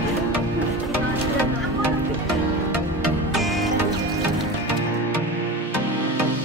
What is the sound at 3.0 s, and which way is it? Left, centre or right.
Music, centre.